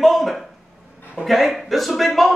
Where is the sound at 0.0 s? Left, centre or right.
Centre.